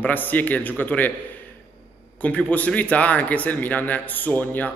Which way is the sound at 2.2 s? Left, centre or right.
Left.